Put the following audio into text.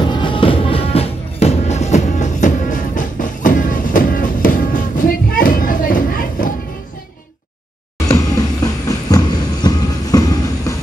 With having a very nice coordination and